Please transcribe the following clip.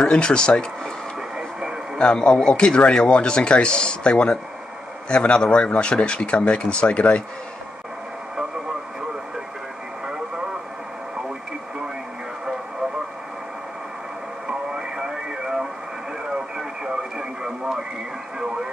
Interest's sake, I'll keep the radio on just in case they want to have another rover, and I should actually come back and say g'day. Thunder 1, do you want to take it any further, or we keep going, over? Oh, okay, ZL2 Charlie Tango Mike, are you still there?